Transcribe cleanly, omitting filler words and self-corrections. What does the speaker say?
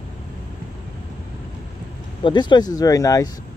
But this place is very nice.